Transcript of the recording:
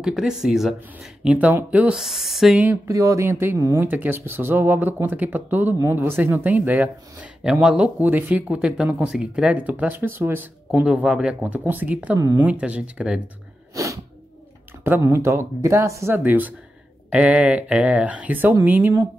Que precisa. Então, eu sempre orientei muito aqui as pessoas. Eu abro conta aqui para todo mundo, vocês não têm ideia. É uma loucura e fico tentando conseguir crédito para as pessoas quando eu vou abrir a conta. Eu consegui para muita gente crédito. Para muito, ó, graças a Deus. Isso é o mínimo.